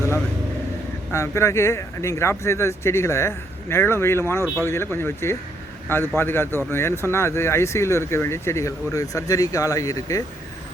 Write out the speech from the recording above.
எல்லாமே. பிறகு நீங்கள் கிராஃப்ட் செய்த செடிகளை நிழலும் வெயிலுமான ஒரு பகுதியில் கொஞ்சம் வச்சு அது பாதுகாத்து வரணும். ஏன்னு சொன்னால் அது ஐசியூவில் இருக்க வேண்டிய செடிகள், ஒரு சர்ஜரிக்கு ஆளாகி இருக்குது.